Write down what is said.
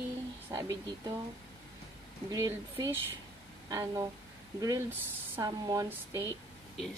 Sabi dito, grilled fish, grilled salmon steak.